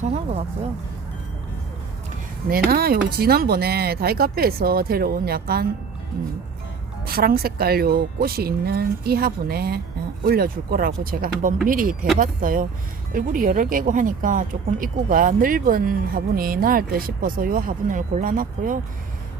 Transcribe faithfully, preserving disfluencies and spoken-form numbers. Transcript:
괜찮은 것 같고요. 내나 요 지난번에 다이카페에서 데려온 약간 음, 파랑 색깔 요 꽃이 있는 이 화분에 올려줄 거라고 제가 한번 미리 대봤어요. 얼굴이 여러 개고 하니까 조금 입구가 넓은 화분이 나을 듯 싶어서 요 화분을 골라놨고요.